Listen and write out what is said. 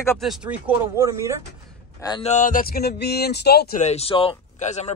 Pick up this 3/4 water meter, and that's going to be installed today. So guys, I'm going to